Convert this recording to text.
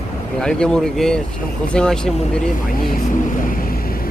알게 모르게 참 고생하시는 분들이 많이 있습니다.